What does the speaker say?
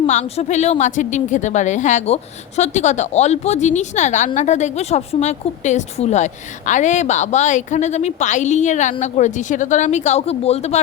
মাংস ফেলেও মাছের ডিম খেতে পারে। হ্যাঁ গো, সত্যি কথা, অল্প জিনিস না রান্নাটা দেখবে সবসময় খুব টেস্টফুল হয়। আরে বাবা, এখানে তো আমি পাইলিংয়ের রান্না করেছি, সেটা তো আর আমি কাউকে বলতে পারবো।